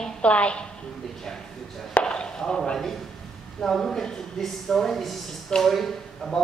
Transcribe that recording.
Fly. The cat. Good job. Alrighty. Now look at this story. This is a story about.